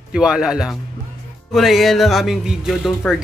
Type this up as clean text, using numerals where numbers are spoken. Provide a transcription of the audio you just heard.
Tiwala lang. Kung na-end ang aming video, don't forget.